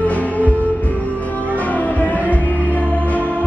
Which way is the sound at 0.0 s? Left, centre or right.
Left.